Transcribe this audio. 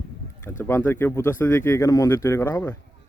আচ্ছা, বান্তের কেউ ভূতাস্তে দিয়ে কি এখানে মন্দির তৈরি করা হবে?